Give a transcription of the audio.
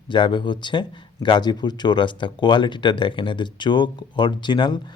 যাবে হচ্ছে গাজীপুর চৌরাস্তা। কোয়ালিটিটা দেখেন, এদের চোখ অরিজিনাল।